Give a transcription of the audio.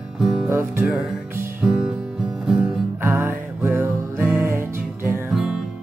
Of dirt. I will let you down.